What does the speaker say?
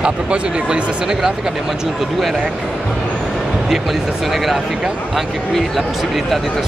A proposito di equalizzazione grafica, abbiamo aggiunto due rack di equalizzazione grafica, anche qui la possibilità di